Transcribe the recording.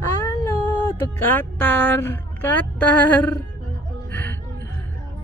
Halo, tuh Qatar, Qatar.